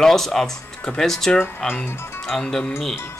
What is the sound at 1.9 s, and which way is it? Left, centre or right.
Speech, left.